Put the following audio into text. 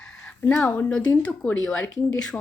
না, অন্য দিন তো করি, ওয়ার্কিং ডে।